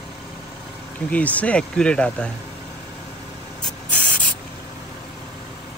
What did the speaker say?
क्योंकि इससे एक्यूरेट आता है।